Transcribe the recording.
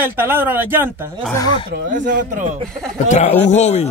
El taladro a las llantas, ese es otro, ese es otro. Un hobby.